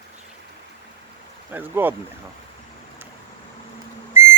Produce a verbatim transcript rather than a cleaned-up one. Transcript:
No jest głodny, no.